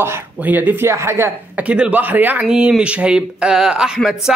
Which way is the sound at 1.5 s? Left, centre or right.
Centre.